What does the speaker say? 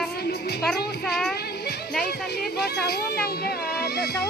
Parusa na 1,000 sa unang.